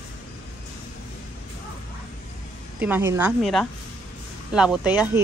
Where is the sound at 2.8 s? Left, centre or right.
Centre.